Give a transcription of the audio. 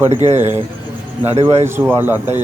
ఇప్పటికే నడి వయసు వాళ్ళు అంటే.